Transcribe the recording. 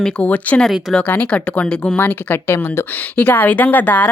మీకు వచ్చిన రీతిలో కానీ కట్టుకోండి గుమ్మానికి కట్టే ముందు. ఇక ఆ విధంగా దారం.